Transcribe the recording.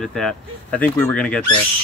At that. I think we were going to get there.